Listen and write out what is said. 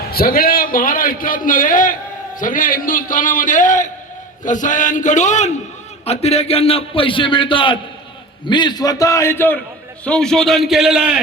सगळ्या महाराष्ट्रात नव्हे, सगळ्या हिंदुस्थानामध्ये कसायांकडून अतिरेक्यांना पैसे मिळतात. मी स्वतः याच्यावर संशोधन केलेलं आहे.